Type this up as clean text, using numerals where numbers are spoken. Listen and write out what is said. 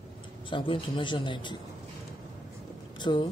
So I'm going to measure 90. So